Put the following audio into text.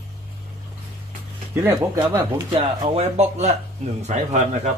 ทีแรกผมกะว่าผมจะเอาไว้บล็อกละ1สายพันธุ์นะครับ